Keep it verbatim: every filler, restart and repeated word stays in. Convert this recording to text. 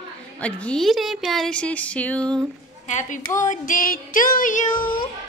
और ये रहे प्यारे से Shiv. Happy birthday to you.